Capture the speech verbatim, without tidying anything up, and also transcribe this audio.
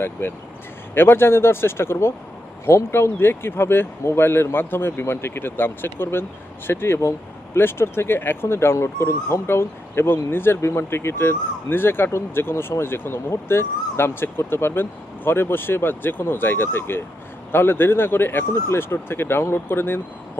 রাখবেন। এবার জানিয়ে দেওয়ার চেষ্টা করব হোম টাউন দিয়ে কিভাবে মোবাইলের মাধ্যমে বিমান টিকিটের দাম চেক করবেন সেটি, এবং প্লে স্টোর থেকে এখনই ডাউনলোড করুন হোম টাউন এবং নিজের বিমান টিকিটের নিজে কাটুন, যে কোনো সময় যে কোনো মুহূর্তে দাম চেক করতে পারবেন ঘরে বসে বা যে কোনো জায়গা থেকে। তাহলে দেরি না করে এখনই প্লে স্টোর থেকে ডাউনলোড করে নিন।